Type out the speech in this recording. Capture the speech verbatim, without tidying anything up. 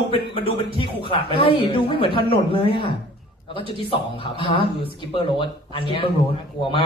เป็นมันดูเป็นที่ขรุขระไปหมด ใช่ดูไม่เหมือนถนนเลยอ่ะ แล้วก็จุดที่สองครับ ฮะ คือ Skipper Road อันเนี้ย Skipper Road น่ากลัวมาก